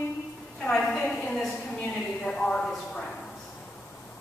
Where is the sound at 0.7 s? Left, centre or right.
Centre.